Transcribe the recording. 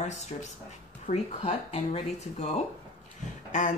Strips pre-cut and ready to go. And